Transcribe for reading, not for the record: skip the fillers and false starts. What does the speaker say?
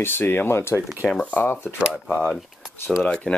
Me see, I'm going to take the camera off the tripod so that I can